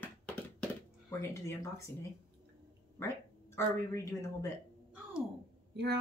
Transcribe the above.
We're getting to the unboxing, eh? Right? Or are we redoing the whole bit? No. You're